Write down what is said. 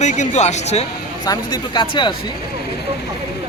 কিন্তু আসছে। আমি যদি একটু কাছে আসি।